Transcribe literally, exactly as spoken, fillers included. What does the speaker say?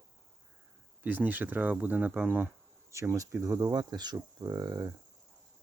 Пізніше треба буде, напевно, чимось підгодувати, щоб е,